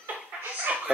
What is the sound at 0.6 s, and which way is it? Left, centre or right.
Chuckle, right.